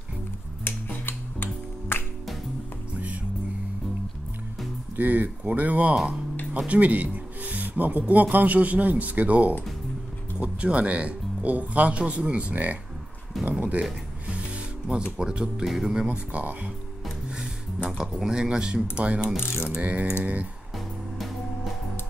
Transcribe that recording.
で、これは8ミリ。まあ、ここは干渉しないんですけど、こっちはね、こう干渉するんですね。なので、まずこれちょっと緩めますか。なんかこの辺が心配なんですよね。